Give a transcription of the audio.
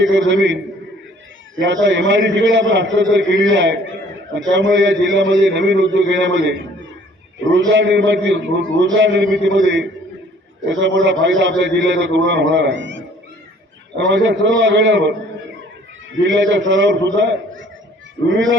Acre जमीन ही आता MIDCकडे आपण हस्तांतर केलेली आहे आणि त्यामुळे या जिल्ह्यामध्ये नवीन उद्योग येण्यामध्ये, रोजगार निर्मितीमध्ये याचा मोठा फायदा आपल्या जिल्ह्याच्या तरुणांना होणार आहे. आणि माझ्या सर्व आघाड्यांवर जिल्ह्याच्या स्तरावर सुद्धा विविध.